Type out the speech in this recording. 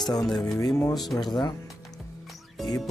Donde vivimos, ¿verdad? Y